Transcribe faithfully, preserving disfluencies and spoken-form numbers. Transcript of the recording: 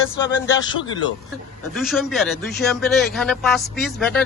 পাবেন দেড়শো কিলো দুইশো এম্পিয়ারে দুইশো এম্পিয়ারে এখানে পাঁচ পিস ব্যাটারি।